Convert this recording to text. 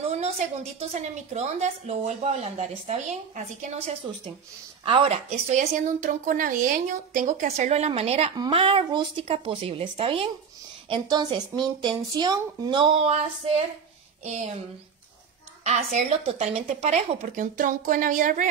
Unos segunditos en el microondas lo vuelvo a ablandar, ¿está bien? Así que no se asusten. Ahora, estoy haciendo un tronco navideño, tengo que hacerlo de la manera más rústica posible, ¿está bien? Entonces, mi intención no va a ser hacerlo totalmente parejo, porque un tronco en la vida real